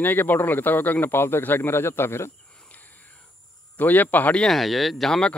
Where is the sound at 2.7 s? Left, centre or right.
Left.